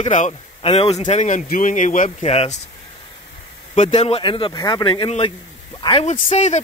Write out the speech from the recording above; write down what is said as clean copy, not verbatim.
It out, and I was intending on doing a webcast, but then what ended up happening, and like, I would say that